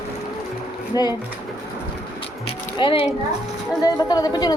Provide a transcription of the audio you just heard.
নে, এনে ভেতরে দে, পেছনে।